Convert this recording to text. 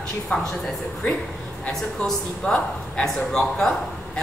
Actually functions as a crib, as a co-sleeper, as a rocker.